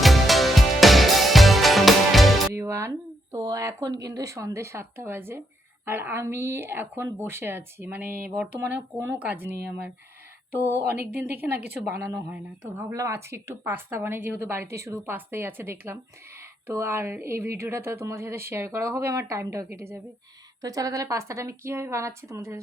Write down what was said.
Everyone, তো এখন কিন্তু সন্ধ্যে 7টা বাজে আর আমি এখন বসে আছি, মানে বর্তমানে কোনো কাজ নেই আমার। তো অনেক দিন থেকে না কিছু বানানো হয় না, তো ভাবলাম আজকে একটু পাস্তা বানাই, যেহেতু বাড়িতে শুধু পাস্তাই আছে দেখলাম। তো আর এই ভিডিওটা তো তোমাদের সাথে শেয়ার করা হবে, আমার টাইমটাও কেটে যাবে। তো চলো তাহলে পাস্তাটা আমি কীভাবে বানাচ্ছি তোমাদের সাথে।